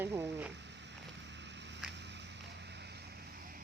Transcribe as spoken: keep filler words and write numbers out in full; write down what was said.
หงเนี่ย